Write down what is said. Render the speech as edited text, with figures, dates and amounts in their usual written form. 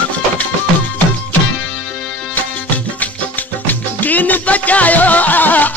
دين بچايو آ.